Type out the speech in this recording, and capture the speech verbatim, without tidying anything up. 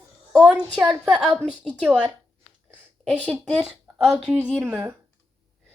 on çarpı altmış iki var. Eşittir altı yüz yirmi.